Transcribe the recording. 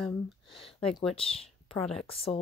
Like which products sold.